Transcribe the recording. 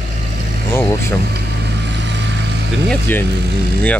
Ну, в общем, да нет, меня.